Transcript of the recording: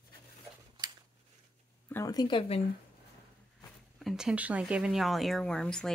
I don't think I've been intentionally giving y'all earworms lately.